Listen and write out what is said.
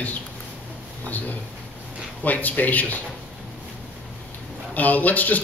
Is quite spacious. Let's just